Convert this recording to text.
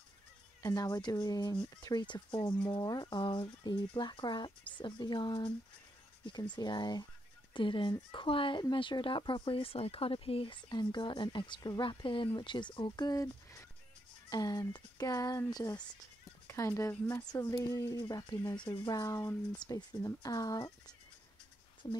And now we're doing 3 to 4 more of the black wraps of the yarn. You can see I didn't quite measure it out properly, so I cut a piece and got an extra wrap in, which is all good. And again, just kind of messily wrapping those around, spacing them out to make